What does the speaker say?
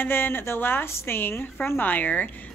And then the last thing from Meijer.